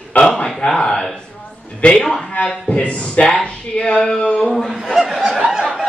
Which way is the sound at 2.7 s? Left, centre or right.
Left.